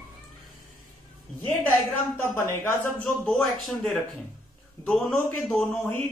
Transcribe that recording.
ये डायग्राम तब बनेगा जब जो दो एक्शन दे रखे हैं दोनों के दोनों ही।